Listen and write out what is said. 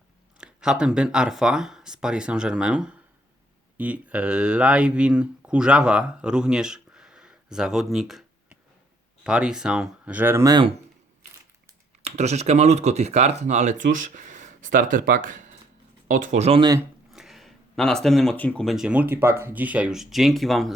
Hatem Ben Arfa z Paris Saint-Germain i Layvin Kurzawa, również zawodnik Paris Saint-Germain. Troszeczkę malutko tych kart, no ale cóż, starter pack otworzony. Na następnym odcinku będzie multipack. Dzisiaj już dzięki Wam.